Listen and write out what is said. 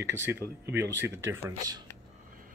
You can see you'll be able to see the difference.